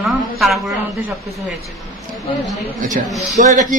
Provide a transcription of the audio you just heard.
তাড়াহুড়োর মধ্যে সবকিছু হয়েছিল। আচ্ছা, তো এটা কি?